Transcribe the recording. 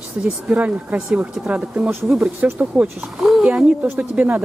Здесь спиральных красивых тетрадок. Ты можешь выбрать все, что хочешь. И они то, что тебе надо.